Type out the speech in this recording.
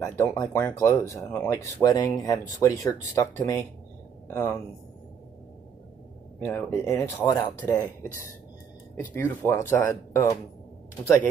I don't like wearing clothes. I don't like sweating, having sweaty shirts stuck to me. You know, and it's hot out today. It's beautiful outside. It's like